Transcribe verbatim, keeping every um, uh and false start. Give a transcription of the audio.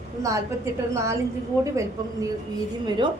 നാൽപ്പത്തിയെട്ട്, ഒരു നാലിഞ്ചും കൂടി വലിപ്പം വീതിയും വരും.